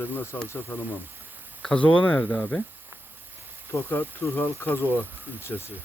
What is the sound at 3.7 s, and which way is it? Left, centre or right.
Speech, left.